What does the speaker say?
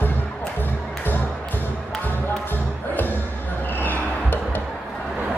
เฮ้ย